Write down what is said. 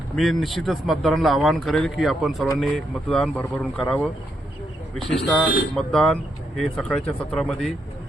मी निश्चितच मतदारांना आवाहन करेल की आपण सर्वांनी मतदान भरभरून करावं. विशेषतः मतदान हे सकाळच्या सत्रामध्ये.